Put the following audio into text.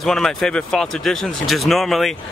It's one of my favorite fall traditions. Just normally